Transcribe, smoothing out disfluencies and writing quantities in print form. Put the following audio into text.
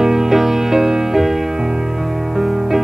(no speech)